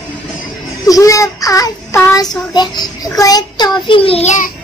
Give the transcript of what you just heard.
मैं आज पास हो गया, मेरे को एक टॉफी मिली है।